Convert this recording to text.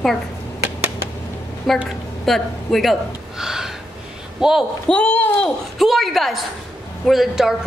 Mark. Mark, Bud, wake up. Whoa, whoa, whoa, whoa, who are you guys? We're the Dark